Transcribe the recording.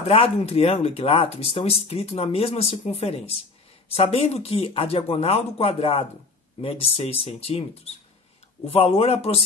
Quadrado e um triângulo equilátero estão escritos na mesma circunferência. Sabendo que a diagonal do quadrado mede 6 centímetros, o valor